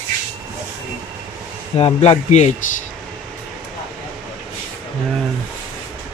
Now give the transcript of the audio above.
Yan, Vlog PH. Yan.